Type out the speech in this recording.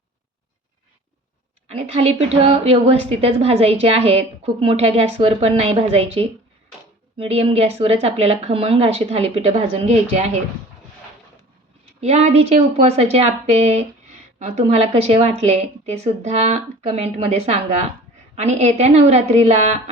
आणि थालीपीठं व्यवस्थितच भाजायची आहेत, खूप मोठ्या गॅसवर पण नाही भाजायची, मीडियम गॅसवरच आपल्याला खमंग अशी थालीपीठं भाजून घ्यायची आहेत. या आधीचे उपवासाचे आप्पे तुम्हाला कसे वाटले ते सुद्धा कमेंटमध्ये सांगा. आणि येत्या नवरात्रीला.